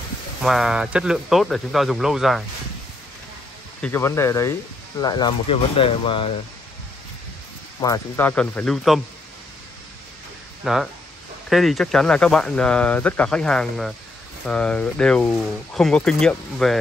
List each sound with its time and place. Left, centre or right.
0.4 s speech: centre
3.8 s speech: centre
7.8 s speech: centre
10.6 s speech: centre